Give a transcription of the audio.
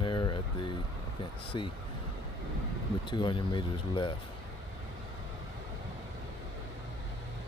There at the, I can't see, with 200 meters left.